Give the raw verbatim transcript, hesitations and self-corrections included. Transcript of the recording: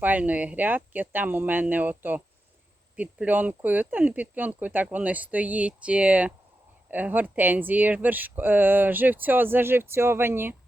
Пальної грядки. Там у мене ото під пленкою, та не під пленкою, так воно й стоїть, е, гортензії вершк... е, живцьо, заживцьовані.